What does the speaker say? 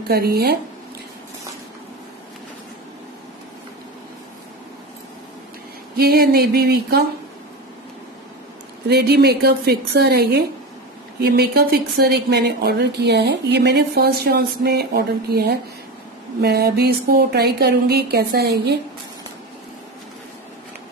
करी है। ये है नेबीवी का ready makeup fixer है। ये मेकअप फिक्सर एक मैंने ऑर्डर किया है। ये मैंने फर्स्ट चांस में ऑर्डर किया है। मैं अभी इसको ट्राई करूंगी कैसा है ये।